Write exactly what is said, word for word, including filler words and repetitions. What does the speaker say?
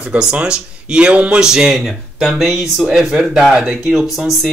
Ramificações e é homogênea. Também isso é verdade. Aqui a opção C.